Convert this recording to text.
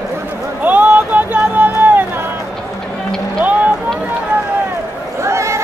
Ogojarovera. Ogojarovera.